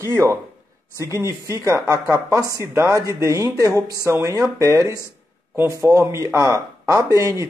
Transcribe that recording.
Q significa a capacidade de interrupção em amperes, conforme a ABNT.